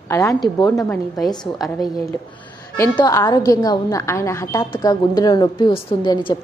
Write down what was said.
అలాంటి బోండా మణి వయసు 60 ఏళ్లు. ఎంతో ఆరోగ్యంగా ఉన్న ఆయన హఠాత్తుగా గుండెలో నొప్పి వస్తుంది అని చెప్పి.